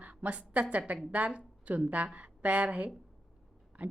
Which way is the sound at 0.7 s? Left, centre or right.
Right.